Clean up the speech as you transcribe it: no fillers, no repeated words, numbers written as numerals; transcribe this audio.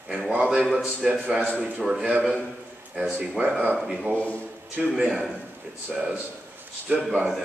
And while they looked steadfastly toward heaven, as he went up, behold, two men, it says, stood by them.